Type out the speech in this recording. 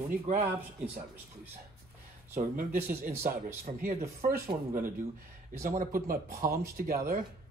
When he grabs, inside wrist, please. So remember, this is inside wrist. From here, the first one we're gonna do is I'm gonna put my palms together.